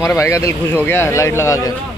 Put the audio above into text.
हमारे भाई का दिल खुश हो गया है लाइट लगा के।